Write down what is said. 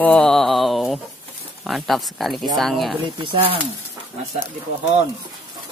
Wow, mantap sekali pisangnya. Yang mau beli pisang, masak di pohon.